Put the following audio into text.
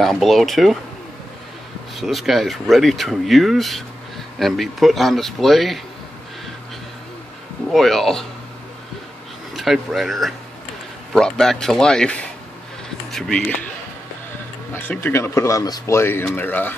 Down below too. So this guy is ready to use and be put on display. Royal typewriter brought back to life to be, I think they're going to put it on display in their